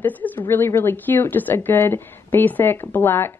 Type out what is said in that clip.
This is really, really cute. Just a good basic black